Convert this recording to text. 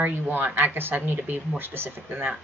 you want. I guess I need to be more specific than that.